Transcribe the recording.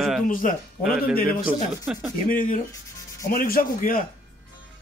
Çocukluğumuzda. Ona döndü hele baksana. Yemin ediyorum. Ama ne güzel kokuyor ha.